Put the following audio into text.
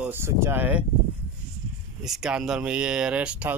सोचा है इसका अंदर में ये रेस्ट हाउस।